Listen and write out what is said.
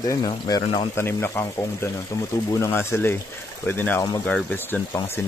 Then, no, meron akong tanim na kangkong dyan. No? Tumutubo na nga sila eh. Pwede na ako mag-harvest dyan pang.